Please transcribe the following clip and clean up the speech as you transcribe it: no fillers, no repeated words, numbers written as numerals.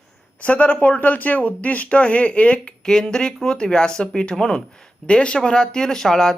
सदर पोर्टलचे उद्दिष्ट हे एक केंद्रीकृत व्यासपीठ म्हणून देशभरातील शाळा.